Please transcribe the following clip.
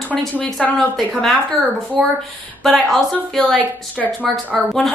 22 weeks, I don't know if they come after or before, but I also feel like stretch marks are